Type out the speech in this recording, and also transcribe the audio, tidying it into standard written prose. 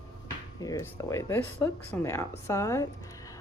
Here's the way this looks on the outside.